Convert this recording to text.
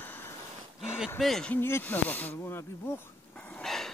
Etme ya, şimdi etme bakalım ona bir bok.